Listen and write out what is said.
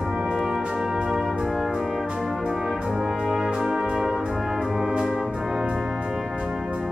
(no speech)